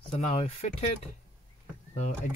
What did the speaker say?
So now it's fitted. So.